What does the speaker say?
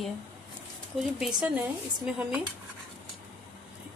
तो जो बेसन है इसमें हमें